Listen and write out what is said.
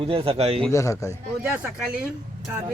उद्या सकाळी. उद्या सकाळी. उद्या सकाळी.